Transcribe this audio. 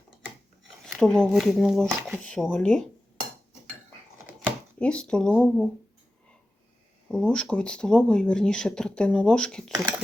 Столову рівну ложку солі і столову ложку від столової, верніше третину ложки цукру.